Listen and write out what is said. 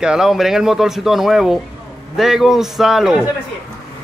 Calao, miren el motorcito nuevo de Gonzalo.